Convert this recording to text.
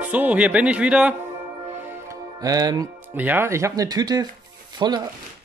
So, hier bin ich wieder. Ja, ich habe eine Tüte voller.